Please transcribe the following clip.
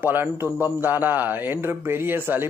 பலன் துன்பம்தானா என்று பெரிய சலிப்பு.